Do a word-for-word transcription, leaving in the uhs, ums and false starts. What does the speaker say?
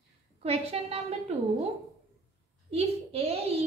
Question number two. If A.